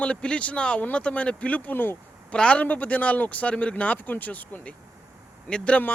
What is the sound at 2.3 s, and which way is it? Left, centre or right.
A man's voice, centre.